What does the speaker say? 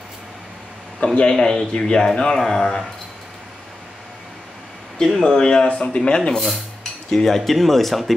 Cọng dây này chiều dài nó là 90 cm nha mọi người, chiều dài 90 cm.